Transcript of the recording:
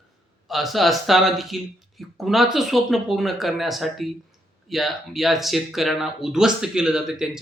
असं असताना देखील ही कुणाचं स्वप्न पूर्ण करण्यासाठी या या शेतकऱ्यांना उद्ध्वस्त केलं जातं त्यांच्या.